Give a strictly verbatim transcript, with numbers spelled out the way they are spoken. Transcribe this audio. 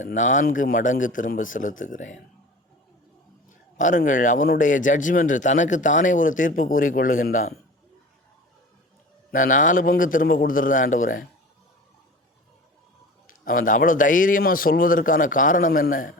நான்கு மடங்கு திரும்ப செலுத்துகிறேன். பாருங்கள், அவனுடைய ஜட்ஜ்மெண்ட், தனக்கு தானே ஒரு தீர்ப்பு கூறிக்கொள்ளுகின்றான். நான் நாலு பங்கு திரும்ப கொடுத்துட்றேன் ஆண்டவரே. அவன் அவ்வளோ தைரியமாக சொல்வதற்கான காரணம் என்ன?